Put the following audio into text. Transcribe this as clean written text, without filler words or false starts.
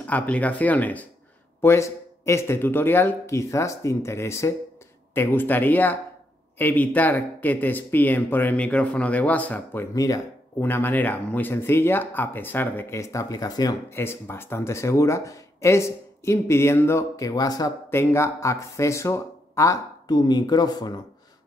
Aplicaciones. Pues este tutorial quizás te interese. ¿Te gustaría evitar que te espíen por el micrófono de WhatsApp? Pues mira, una manera muy sencilla, a pesar de que esta aplicación es bastante segura, es impidiendo que WhatsApp tenga acceso a tu micrófono.